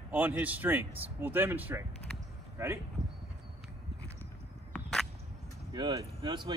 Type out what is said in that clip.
on his strings. We'll demonstrate. Ready? Good. Notice the way